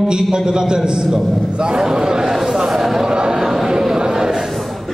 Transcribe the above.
I obywatelską.